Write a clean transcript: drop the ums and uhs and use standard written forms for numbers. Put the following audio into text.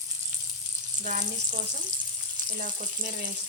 Garnish కోసం ఇలా కొత్తిమీర.